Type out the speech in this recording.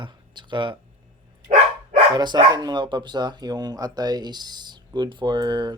Tsaka para sa akin, mga kapaps, yung atay is good for